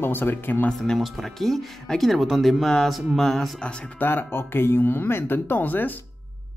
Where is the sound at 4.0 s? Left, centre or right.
Left.